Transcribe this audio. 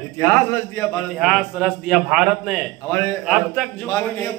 इतिहास रच दिया भारत। इतिहास रच दिया भारत ने। हमारे अब तक जो माननीय।